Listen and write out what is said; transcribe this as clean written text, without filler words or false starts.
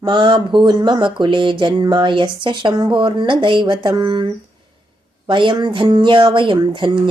मा भून्मम कुले जन्म यस्य शम्भोर्न दैवतम्। वयं धन्या वयं धन्या।